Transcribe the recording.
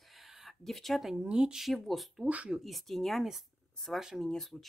Девчата, ничего с тушью и с тенями с вашими не случится.